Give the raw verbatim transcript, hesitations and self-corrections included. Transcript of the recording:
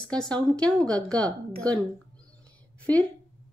इसका साउंड क्या होगा? ग, गन। फिर।